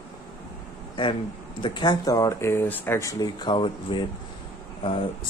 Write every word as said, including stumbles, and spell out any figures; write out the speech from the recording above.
And the cathode is actually covered with uh,